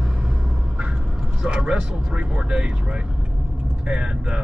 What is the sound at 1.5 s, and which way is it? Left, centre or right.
Speech, right.